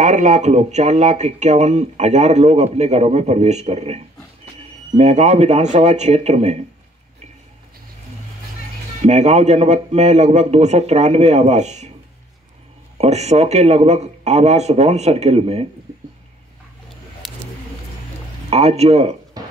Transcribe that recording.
4 लाख लोग, 4,51,000 लोग अपने घरों में प्रवेश कर रहे हैं। मेहगांव विधानसभा क्षेत्र में मेहगांव जनपद में लगभग 293 आवास और 100 के लगभग आवास रौन सर्किल में आज।